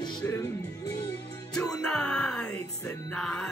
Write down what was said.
Tonight's the night.